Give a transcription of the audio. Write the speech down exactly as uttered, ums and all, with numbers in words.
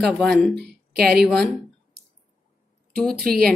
का one, carry one, two three and.